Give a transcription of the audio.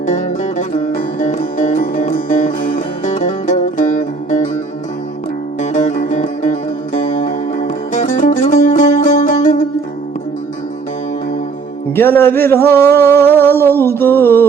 Gene bir hal oldu.